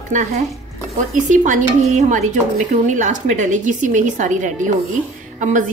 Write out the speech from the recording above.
रखना है और इसी पानी में ही हमारी जो मैकरोनी लास्ट में डलेगी इसी में ही सारी रेडी होगी। अब।